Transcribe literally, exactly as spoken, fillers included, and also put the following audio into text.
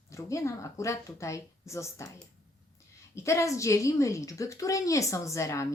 Drugie nam akurat tutaj zostaje. I teraz dzielimy liczby, które nie są zerami.